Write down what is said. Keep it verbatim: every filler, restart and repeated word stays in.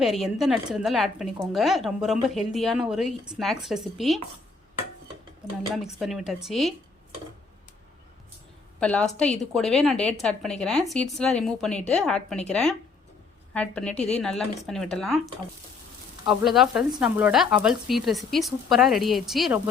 வேறு எந்த நட்ஸ் இருந்தாலும் ஆட் பண்ணிக்கோங்க. ரொம்ப ரொம்ப ஹெல்த்தியான ஒரு ஸ்நாக்ஸ் ரெசிபி. இப்போ நல்லா மிக்ஸ் பண்ணி விட்டாச்சு. இப்போ லாஸ்ட்டாக இது கூடவே நான் டேட்ஸ் ஆட் பண்ணிக்கிறேன். சீட்ஸ்லாம் ரிமூவ் பண்ணிவிட்டு ஆட் பண்ணிக்கிறேன். ஆட் பண்ணிவிட்டு இதையும் நல்லா மிக்ஸ் பண்ணி விட்டலாம். அவ்வளோதான் ஃப்ரெண்ட்ஸ், நம்மளோட அவல் ஸ்வீட் ரெசிபி சூப்பராக ரெடி ஆயிடுச்சு. ரொம்ப.